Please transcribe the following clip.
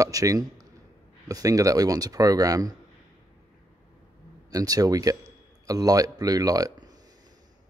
Touching the finger that we want to program until we get a light blue light.